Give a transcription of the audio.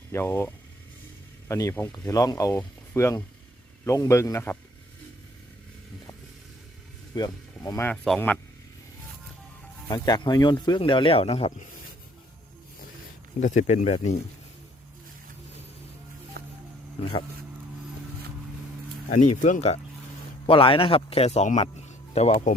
เดี๋ยว ตอนนี้ผมก็จะลองเอาเฟือง ลงเบิงนะครับ นี่ครับ เฟืองผมเอามาสองมัด หลังจากเราโยนเฟืองแล้วแล้วนะครับ มันก็จะเป็นแบบนี้ นะครับ อันนี้เฟืองก็ ว่าหลายนะครับ แค่สองมัด แต่ว่าผม